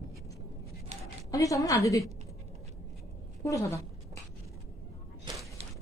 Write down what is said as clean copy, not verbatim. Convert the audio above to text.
Aji chana adi di. Puro sada.